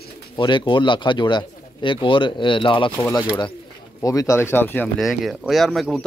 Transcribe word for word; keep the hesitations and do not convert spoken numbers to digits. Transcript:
और एक और लाखा जोड़ा है, एक और लाल आँखों वाला जोड़ा है, वो भी तारिक साहब से हम लेंगे। और यार, मैं कबूतर।